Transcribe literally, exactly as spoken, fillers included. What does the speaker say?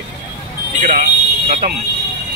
ఇక్కడ రథం.